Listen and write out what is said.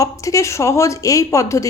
সব থেকে সহজ এই পদ্ধতি।